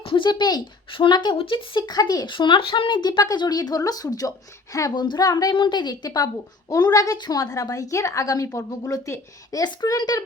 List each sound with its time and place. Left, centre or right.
0.1 s speech: left
2.0 s speech: left
2.2 s a woman's voice: left
4.9 s a woman's voice: left
5.5 s speech: left